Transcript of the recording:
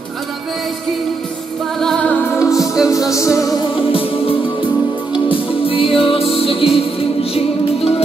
Cada vez que falamos eu já sei, e eu segui fingindo.